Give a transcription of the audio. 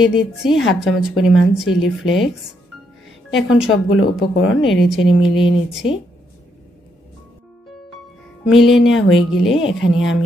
দিয়ে দিচ্ছি হাফ চামচ পরিমাণ চিলি ফ্লেক্স। এখন সবগুলো উপকরণ নেড়ে চেড়ে মিলিয়ে নিচ্ছি। মিলিয়ে নেওয়া হয়ে গেলে এখানে আমি